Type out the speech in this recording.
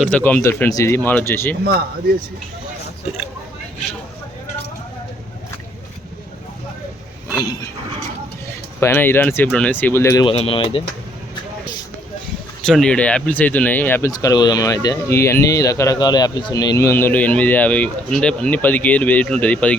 తక్కువ అమ్ముతారు ఫ్రెండ్స్. ఇది మాల్ వచ్చేసి. పైన ఇరాన్ సేపులు ఉన్నాయి, సేపుల దగ్గర పోదాం మనం అయితే. చూడండి ఇక్కడ యాపిల్స్ అయితే ఉన్నాయి, యాపిల్స్ కాడ పోదాం మనం అయితే. ఈ అన్ని రకరకాల యాపిల్స్ ఉన్నాయి. 800, 850 అంటే అన్ని 10 కేజీలు వెయిట్ ఉంటుంది. 10.